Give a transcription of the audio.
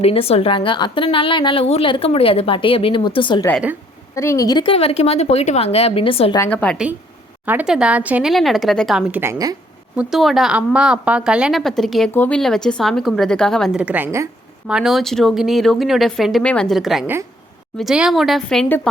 அப்படின்னு சொல்கிறாங்க. அத்தனை நாள்லாம் என்னால் ஊரில் இருக்க முடியாது பாட்டி அப்படின்னு முத்து சொல்கிறாரு. சரி, இங்கே இருக்கிற வரைக்குமாவது போயிட்டு வாங்க அப்படின்னு சொல்கிறாங்க பாட்டி. அடுத்ததாக சென்னையில் நடக்கிறத காமிக்கிறாங்க. முத்துவோட அம்மா அப்பா கல்யாண பத்திரிக்கையை கோவிலில் வச்சு சாமி கும்பிட்றதுக்காக வந்திருக்கிறாங்க. மனோஜ், ரோகிணி, ரோகிணியோட ஃப்ரெண்டுமே வந்திருக்கிறாங்க. விஜயாவோட ஃப்ரெண்டு.